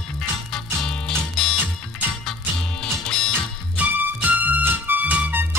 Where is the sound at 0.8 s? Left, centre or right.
Centre.